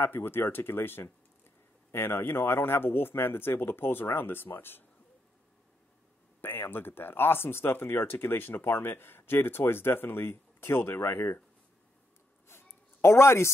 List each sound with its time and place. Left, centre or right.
0.0 s speech: left
6.4 s speech: left
13.0 s speech: left